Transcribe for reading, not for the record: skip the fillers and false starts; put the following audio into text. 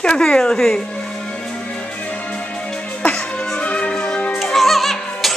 Come here, Libby.